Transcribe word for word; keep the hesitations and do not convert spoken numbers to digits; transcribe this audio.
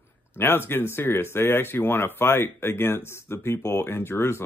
Now it's getting serious. They actually want to fight against the people in Jerusalem.